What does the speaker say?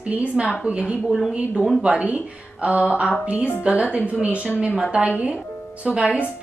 Please मैं आपको यही बोलूंगी, don't worry, आप प्लीज गलत इंफॉर्मेशन में मत आइए। So guys,